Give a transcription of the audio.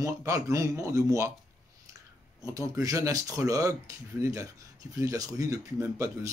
Parle longuement de moi, en tant que jeune astrologue qui faisait de l'astrologie depuis même pas 2